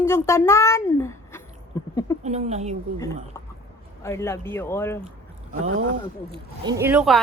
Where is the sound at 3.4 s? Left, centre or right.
Centre.